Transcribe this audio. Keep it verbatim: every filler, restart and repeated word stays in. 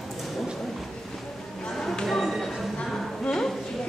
Hmm?